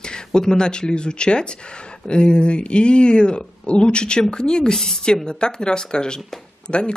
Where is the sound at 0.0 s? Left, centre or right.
Centre.